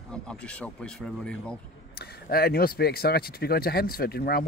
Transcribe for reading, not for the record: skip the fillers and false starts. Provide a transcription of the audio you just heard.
I'm just so pleased for everybody involved. And you must be excited to be going to Hednesford in round